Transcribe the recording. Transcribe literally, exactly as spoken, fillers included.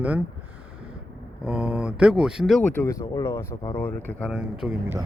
어, 대구, 신대구 쪽에서 올라와서 바로 이렇게 가는 쪽입니다.